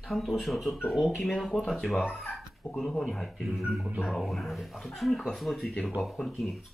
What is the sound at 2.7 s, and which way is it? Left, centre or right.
Speech, centre.